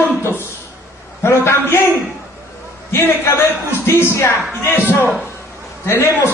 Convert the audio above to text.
Juntos. Pero también tiene que haber justicia y de eso tenemos.